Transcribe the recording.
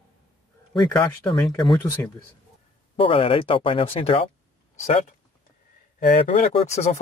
O encaixe também, que é muito simples. Bom, galera, aí está o painel central, certo? A primeira coisa que vocês vão